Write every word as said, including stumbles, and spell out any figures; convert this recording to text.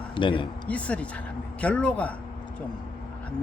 네네. 이슬이 잘 안 맺, 결로가 좀 안.